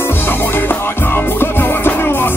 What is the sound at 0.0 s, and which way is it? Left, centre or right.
Music, left.